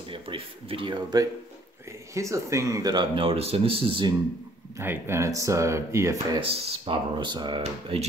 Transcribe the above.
Be a brief video, but here's a thing that I've noticed, and this is in, hey, and it's EFS, Barbarossa,